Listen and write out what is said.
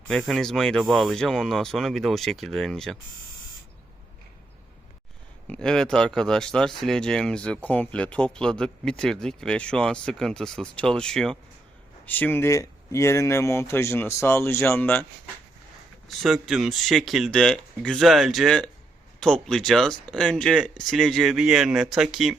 Mekanizmayı da bağlayacağım. Ondan sonra bir de o şekilde deneyeceğim. Evet arkadaşlar, sileceğimizi komple topladık, bitirdik ve şu an sıkıntısız çalışıyor. Şimdi yerine montajını sağlayacağım ben. Söktüğümüz şekilde güzelce toplayacağız. Önce sileceği bir yerine takayım.